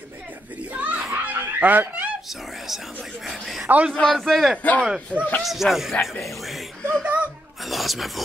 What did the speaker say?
Make that video tonight. All right. Sorry, I sound like Batman. I was about to say that. All right. This is the NWA. I lost my voice.